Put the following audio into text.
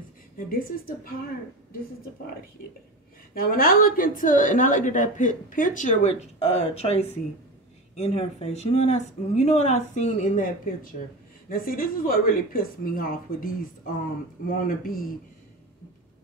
Now this is the part. This is the part here. Now when I look into and I looked at that picture with Tracy in her face, you know what I seen in that picture. Now see, this is what really pissed me off with these wannabe.